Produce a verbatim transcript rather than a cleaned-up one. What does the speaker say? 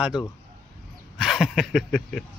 Tu.